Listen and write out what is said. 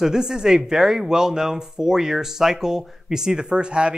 So this is a very well-known 4-year cycle. We see the first halving.